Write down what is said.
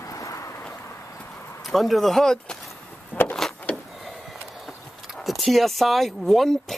Under the hood, the TSI 1.